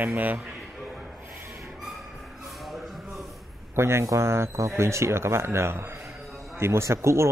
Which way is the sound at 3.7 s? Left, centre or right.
Right.